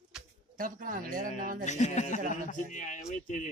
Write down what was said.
तब कहाँ लेरा ना अंदर नहीं आया वे तेरे।